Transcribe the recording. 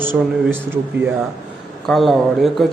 920 રૂપિયા. કાલાવડ 1.